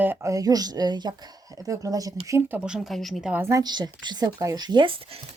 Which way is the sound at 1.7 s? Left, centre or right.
Right.